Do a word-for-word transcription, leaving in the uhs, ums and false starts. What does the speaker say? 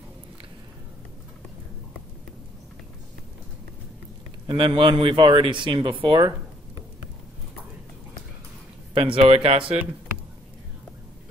And then one we've already seen before, benzoic acid.